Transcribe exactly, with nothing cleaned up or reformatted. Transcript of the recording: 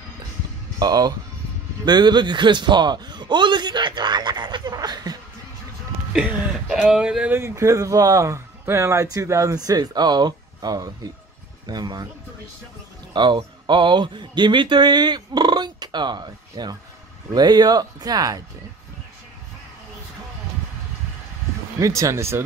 Uh-oh. Look, look at Chris Paul. Oh, look at Chris Paul. Look at Chris Paul. Oh, look at Chris Paul. Playing like two thousand six. Uh oh. Oh, he. Never mind. Oh, oh, give me three. Brink. Oh, yeah. Layup. God damn. Let me turn this up.